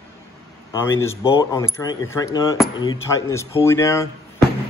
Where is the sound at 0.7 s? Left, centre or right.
Centre.